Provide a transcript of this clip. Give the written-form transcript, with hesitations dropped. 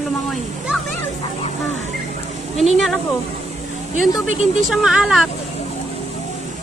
Lumangoy. Ah, hiningal ako. Yung tubig hindi siya maalat.